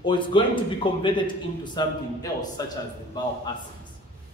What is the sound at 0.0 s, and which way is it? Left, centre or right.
A man's voice, centre.